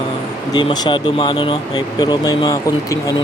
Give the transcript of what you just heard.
Hindi masyado maano, no, pero may mga kunting ano.